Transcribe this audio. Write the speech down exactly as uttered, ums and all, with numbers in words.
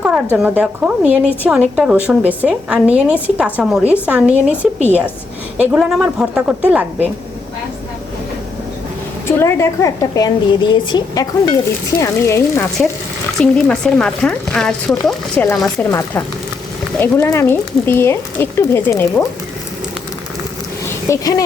করার জন্য দেখো নিয়ে নিচ্ছি অনেকটা রসুন বেছে, আর নিয়ে নিয়েছি কাঁচামরিচ, আর নিয়ে নিয়েছি পেঁয়াজ। এগুলো আমার ভর্তা করতে লাগবে। চুলায় দেখো একটা প্যান দিয়ে দিয়েছি। এখন দিয়ে দিচ্ছি আমি এই মাছের চিংড়ি মাছের মাথা আর ছোট চেলা মাছের মাথা। এগুলো আমি দিয়ে একটু ভেজে নেব। এখানে।